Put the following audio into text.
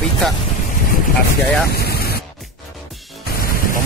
Vista hacia allá.